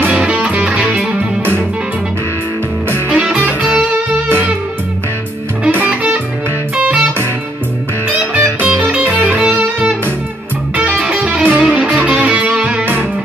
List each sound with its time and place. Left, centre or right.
0.1 s music: centre
3.1 s music: centre
5.9 s music: right
8.2 s music: right